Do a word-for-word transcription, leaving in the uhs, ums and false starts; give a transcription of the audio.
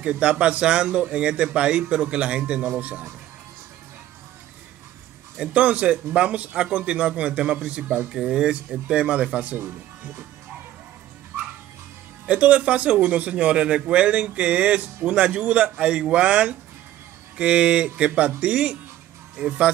Que está pasando en este país, pero que la gente no lo sabe. Entonces, vamos a continuar con el tema principal, que es el tema de fase uno. Esto de fase uno, señores, recuerden que es una ayuda a igual que, que para ti, fase